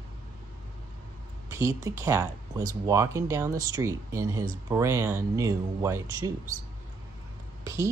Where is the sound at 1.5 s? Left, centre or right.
Centre.